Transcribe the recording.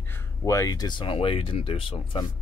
where you did something, where you didn't do something.